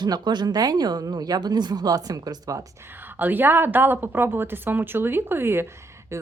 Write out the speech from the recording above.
На кожен день, ну, я би не змогла цим користуватися. Але я дала попробувати своєму чоловікові.